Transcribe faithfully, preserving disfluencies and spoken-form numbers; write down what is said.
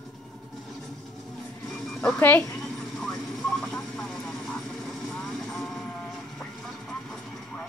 Okay.